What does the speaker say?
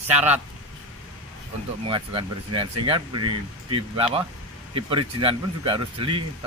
Syarat untuk mengajukan perizinan, sehingga di perizinan pun juga harus jeli.